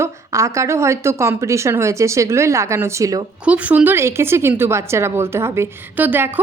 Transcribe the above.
আঁকারও হয়তো কম্পিটিশন হয়েছে, সেগুলোই লাগানো ছিল। খুব সুন্দর এঁকেছে কিন্তু বাচ্চারা বলতে হবে। তো দেখো।